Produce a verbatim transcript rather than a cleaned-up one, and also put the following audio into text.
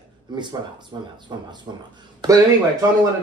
Let me swim out, swim out, swim out, swim out. But anyway, Tony wanted